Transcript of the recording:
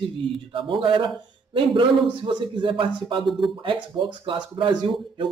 Vídeo, tá bom, galera? Lembrando, se você quiser participar do grupo Xbox Clássico Brasil, eu